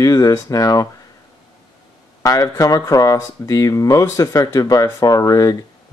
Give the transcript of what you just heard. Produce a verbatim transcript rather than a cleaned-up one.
Do this now. I have come across the most effective by far rig.